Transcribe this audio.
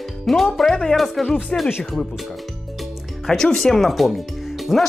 Но про это я расскажу в следующих выпусках. Хочу всем напомнить. В нашем